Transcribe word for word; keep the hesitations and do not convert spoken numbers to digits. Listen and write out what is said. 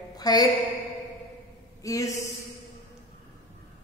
Fate is.